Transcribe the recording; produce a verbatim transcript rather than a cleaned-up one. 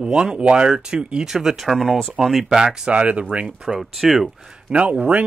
One wire to each of the terminals on the back side of the Ring Pro two. Now, Ring